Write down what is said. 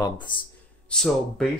Months. So